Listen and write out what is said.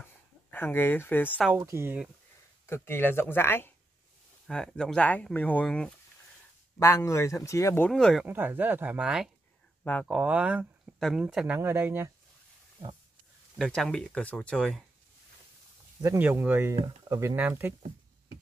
Hàng ghế phía sau thì cực kỳ là rộng rãi. Đấy, rộng rãi, mình ngồi ba người thậm chí là bốn người cũng rất là thoải mái. Và có tấm chắn nắng ở đây nha. Được trang bị cửa sổ trời. Rất nhiều người ở Việt Nam thích.